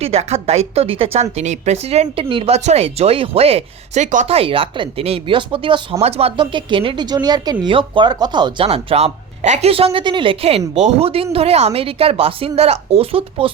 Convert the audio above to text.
দেখার দায়িত্ব দিতে চান তিনি। প্রেসিডেন্ট নির্বাচনে জয়ী হয়ে সেই কথাই রাখলেন তিনি। বৃহস্পতিবার সমাজ মাধ্যমকে কেনেডি জুনিয়রকে নিয়োগ করার কথাও জানান ট্রাম্প। একই সঙ্গে তিনি লেখেন, বহুদিন ধরে আমেরিকার বাসিন্দারা ওষুধ।